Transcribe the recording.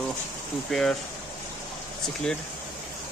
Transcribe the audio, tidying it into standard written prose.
Two pair cichlid.